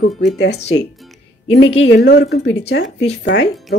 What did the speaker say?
Cook with SJ. இன்றைக்கி எல்லோருக்கும் பிடிச்ச ஃபிஷ் ஃப்ரை.